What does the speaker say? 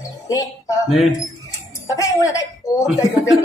နေ နေ။ တဖဲဝင်တိုက်။ အိုး တိုက်တော့ပြန်